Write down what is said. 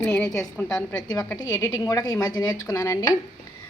నేనే చేసుకుంటాను ప్రతి ఒక్కటి. ఎడిటింగ్ కూడా ఈ మధ్య నేర్చుకున్నానండి.